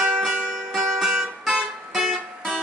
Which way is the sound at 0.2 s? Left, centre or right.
Centre.